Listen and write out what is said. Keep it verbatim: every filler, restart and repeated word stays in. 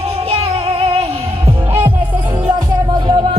Yeah. En ese estilo hacemos lo.